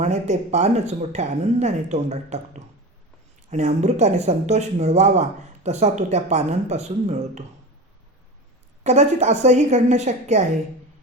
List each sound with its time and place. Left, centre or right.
0.0 s speech: right
8.8 s speech: right